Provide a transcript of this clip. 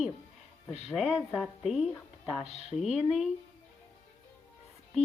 Вже затих пташиний спів.